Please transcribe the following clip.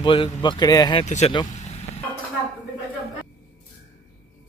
बकरे हैं, तो चलो।